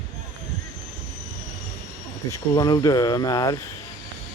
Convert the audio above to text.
Atış kullanıldı Ömer.